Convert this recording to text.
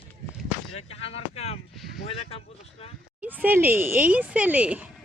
এই ছেলে, এই ছেলে।